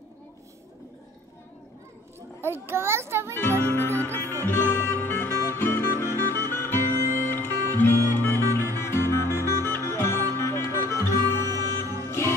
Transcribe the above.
El caballo está bailando de otra forma.